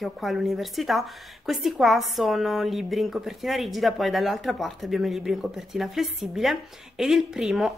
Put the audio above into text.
Che ho qua all'università. Questi qua sono libri in copertina rigida, poi dall'altra parte abbiamo i libri in copertina flessibile ed il primo